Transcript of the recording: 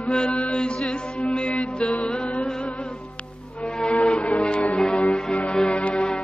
هالجسم داب.